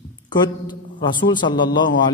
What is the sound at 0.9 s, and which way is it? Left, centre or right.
Speech, centre.